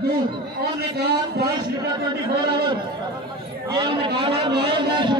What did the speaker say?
दूध on record 22 litre 24 our. ये on record है।